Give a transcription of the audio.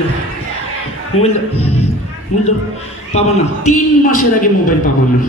Mobile mobile পাবা না, 3 মাসের আগে মোবাইল পাবা না।